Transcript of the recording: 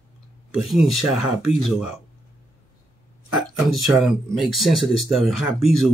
But he ain't shout Hot Beezo out. I'm just trying to make sense of this stuff. And Hot Beezo